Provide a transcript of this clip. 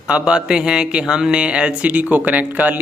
अब आते हैं कि हमने LCD को कनेक्ट कर।